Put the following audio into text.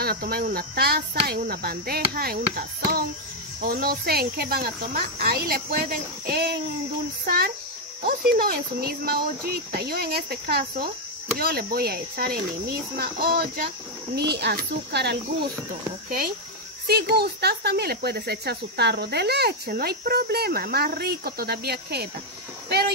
Van a tomar en una taza, en una bandeja, en un tazón, o no sé en qué van a tomar. Ahí le pueden endulzar, o si no, en su misma ollita. Yo en este caso, yo le voy a echar en mi misma olla mi azúcar al gusto, ¿ok? Si gustas, también le puedes echar su tarro de leche, no hay problema, más rico todavía queda. Pero